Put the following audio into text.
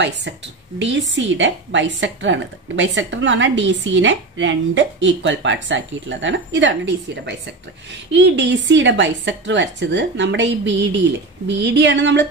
Bisector, DCയുടെ bisector ആണിത്. Bisector എന്ന് പറഞ്ഞാൽ DCനെ രണ്ട് ഈക്വൽ പാർട്സ് ആക്കിയിട്ടുള്ളതാണ്. ഇതാണ് DCയുടെ ബൈസെക്ടർ. ഈ DCയുടെ ബൈസെക്ടർ വരച്ചത് നമ്മുടെ ഈ BDയിൽ, BD ആണ് നമ്മൾ.